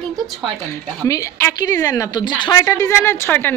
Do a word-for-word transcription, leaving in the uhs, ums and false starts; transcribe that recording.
কিন্তু ছয়টা নিতে হবে। একই ডিজাইন না তো, ছয়টা ডিজাইনের ছয়টা।